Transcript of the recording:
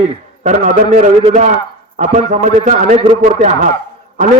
कारण आदरणीय रविदादा, आपण समाजाच्या अनेक ग्रुपवरती आहात. अनेक.